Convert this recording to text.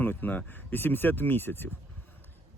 На 80 місяців.